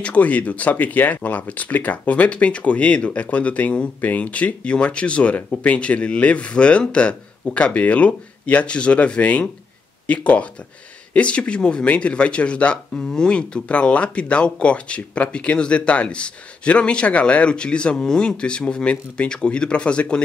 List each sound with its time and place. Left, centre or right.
0.0 s speech: centre